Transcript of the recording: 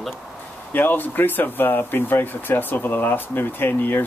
Yeah, obviously Greece have been very successful over the last maybe 10 years.